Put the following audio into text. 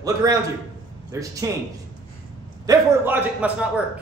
Look around you. There's change. Therefore, logic must not work.